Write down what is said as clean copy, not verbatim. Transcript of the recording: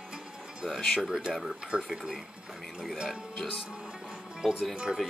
The Sherbet Dabber perfectly. I mean, look at that. Just holds it in perfect.